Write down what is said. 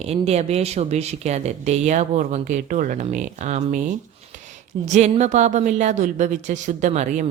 എന്റെ അപേക്ഷ ഉപേക്ഷിക്കാതെ ദയാപൂർവം കേട്ടുകൊള്ളണമേ. ആമേൻ. ജന്മപാപമില്ലാതെ ഉത്ഭവിച്ച ശുദ്ധമറിയമേ,